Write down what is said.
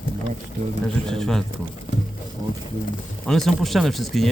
2, 4, Także przy czwartku. 8. One są puszczane wszystkie, nie?